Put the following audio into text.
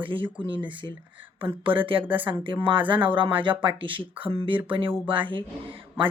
भलेही कुणी नसेल, पण परत एकदा सांगते, माझा नवरा माझ्या पाठीशी खंबीरपणे उभा आहे. माझ्या.